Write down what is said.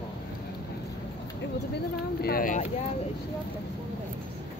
It would have been around about that. Yeah, she had this one of those.